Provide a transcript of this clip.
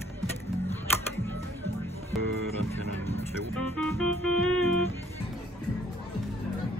한테는 제고.